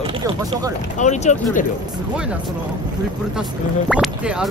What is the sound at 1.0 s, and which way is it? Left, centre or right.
Speech, centre.